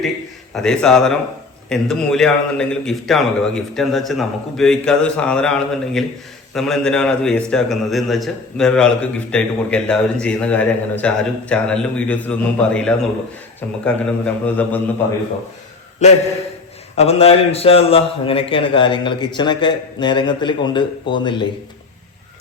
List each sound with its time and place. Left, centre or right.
0.5 s a man's voice: centre
16.0 s a man's voice: left